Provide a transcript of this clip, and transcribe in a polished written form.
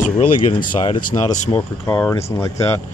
Really good inside. It's not a smoker car or anything like that.